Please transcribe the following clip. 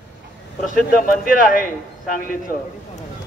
प्रसिद्ध मंदिर आहे सांगलीचं.